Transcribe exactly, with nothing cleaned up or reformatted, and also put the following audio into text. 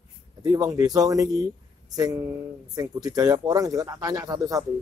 Jadi wong desa ngene iki sing sing budidaya porang juga tak tanya satu-satu.